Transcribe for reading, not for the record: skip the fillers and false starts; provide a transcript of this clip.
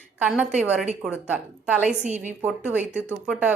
கன்னத்தை வருடிக் கொடுத்தாள். தலை சீவி பொட்டு வைத்து துப்பட்டா.